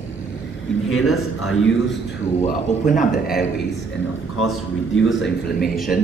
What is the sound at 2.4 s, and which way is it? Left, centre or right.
A man's voice, left.